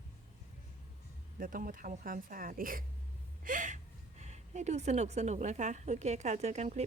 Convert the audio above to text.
เดี๋ยวต้องมาทำความสะอาดอีก ให้ดูสนุกสนุกนะคะ โอเคค่ะ เจอกันคลิป